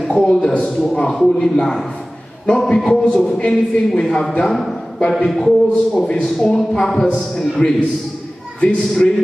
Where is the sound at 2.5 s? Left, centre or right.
Centre; by 7.8 s left.